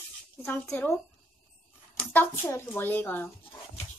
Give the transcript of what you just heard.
이 상태로 딱 치면 이렇게 멀리 가요.